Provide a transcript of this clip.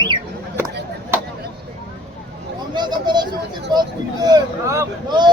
सामना संपायला शेवटी 5 मिनिटे.